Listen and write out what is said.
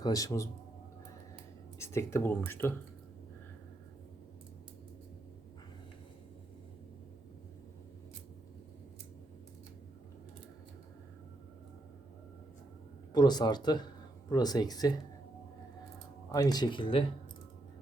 Arkadaşımız istekte bulunmuştu. Burası artı, burası eksi. Aynı şekilde.